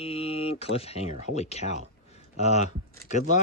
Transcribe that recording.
Cliffhanger. Holy cow. Good luck.